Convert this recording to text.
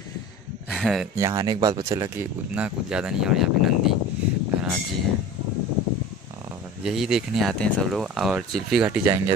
यहाँ आने के बाद पता चला कि उतना कुछ ज़्यादा नहीं है। और यहाँ पे नंदी महाराज जी हैं और यही देखने आते हैं सब लोग। और चिल्फी घाटी जाएंगे।